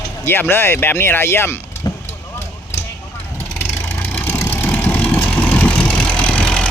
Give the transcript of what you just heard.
เยี่ยมเลย แบบนี้ละเยี่ยม